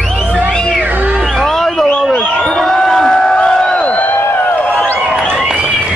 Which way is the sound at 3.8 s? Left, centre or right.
Left.